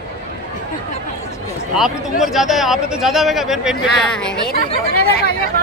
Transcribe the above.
आपकी तो उम्र ज्यादा है, आपने तो ज्यादा होगा फिर बहन बेटियां।